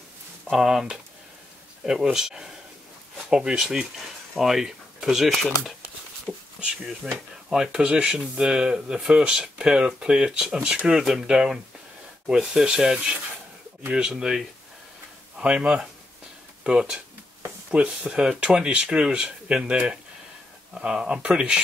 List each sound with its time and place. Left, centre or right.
0.5 s speech: centre